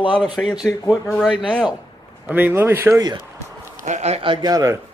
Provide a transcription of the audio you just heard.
A lot of fancy equipment right now. I mean, let me show you. I got a